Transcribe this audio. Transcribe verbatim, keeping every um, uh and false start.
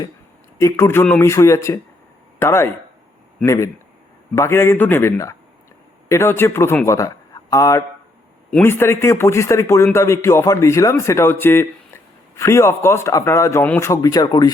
একটুর জন্য মিস হয়ে যাচ্ছে, তারাই নেবেন, বাকিরা কিন্তু নেবেন না। এটা হচ্ছে প্রথম কথা। আর উনিশ তারিখ থেকে পঁচিশ তারিখ পর্যন্ত আমি একটি অফার দিয়েছিলাম, সেটা হচ্ছে free of cost আপনারা জন্মছক বিচার করিয়ে।